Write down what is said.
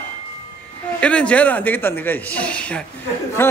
이런 죄를 안 되겠다, 내가. 씨.